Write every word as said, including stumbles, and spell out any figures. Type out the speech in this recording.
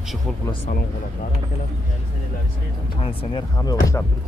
Чехол, xullas, salon holatlari, akalar. Konditsioner hamma yoq ishlab turibdi.